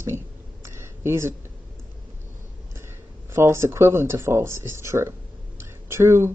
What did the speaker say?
Me. These are false equivalent to false is true. True.